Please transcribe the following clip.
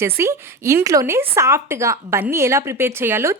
చేసి ఇంట్లోనే సాఫ్ట్గా బన్నీ ఎలా ప్రిపేర్ చేయాలో.